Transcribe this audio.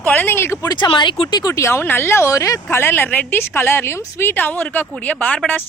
குழந்தைங்களுக்கு பிடிச்ச மாதிரி குட்டி குட்டியாகவும் நல்ல ஒரு கலர்ல ரெட்டிஷ் கலர்லையும் ஸ்வீட்டாகவும் இருக்கக்கூடிய பார்படாஸ்.